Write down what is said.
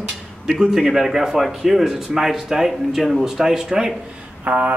The good thing about a graphite cue is it's made straight and generally will stay straight.